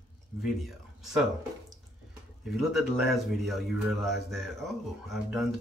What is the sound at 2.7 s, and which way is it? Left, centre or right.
Speech, centre.